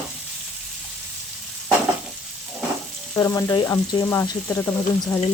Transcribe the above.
तर मंडळी, आमचे मासे तर आता भाजून झालेले.